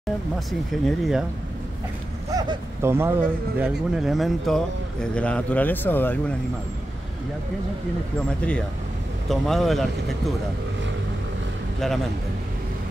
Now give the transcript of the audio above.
Más ingeniería tomado de algún elemento de la naturaleza o de algún animal. Y aquello tiene geometría, tomado de la arquitectura, claramente.